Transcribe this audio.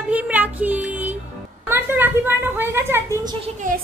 ভীম রাখি। আমার তো রাখি পরানো হয়ে গেছে, আর দিন শেষে কে?